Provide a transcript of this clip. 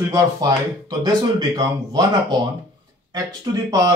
To the power 5, तो this will become 1 upon x to the power.